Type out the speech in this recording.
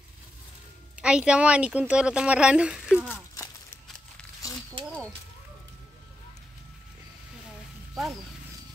Ahí está Mani, con un toro está amarrando. Ajá. Un toro. Pero es un palo.